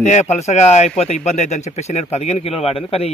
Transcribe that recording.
పలసగా అయిపోతే ఇబ్బంది అవుతుందని చెప్పేసి నేను 15 కిలోలు వాడాను. కానీ.